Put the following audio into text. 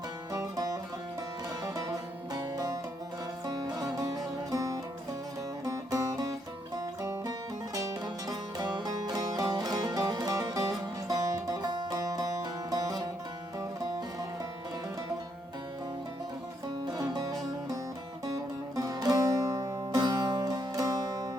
(no speech)